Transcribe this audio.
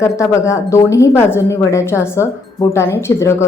करता बघा, दोन्ही बाजूंनी वड्याच्या असं बोटाने छिद्र.